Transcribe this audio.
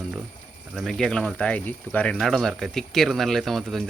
ಉಂಡು. ಅಲ್ಲ ಮೆಗ್ಗೆಗಳ ಮಲ್ತ ಆಯ್ಜಿ ತುಕಾರೆ ನಡೊಂದರ್ಕ ತಿಕ್ಕೇರು ನಲ್ಲೆ ಮತ್ತದೊಂಜಿ.